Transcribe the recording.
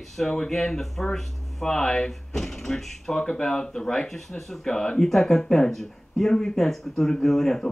So again, the first five, which talk about the righteousness of God, Итак, опять же, первые пять, которые говорят о